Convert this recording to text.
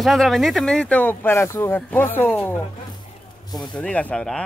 Sandra, venite, me dijiste, para su esposo. Como te diga, sabrá.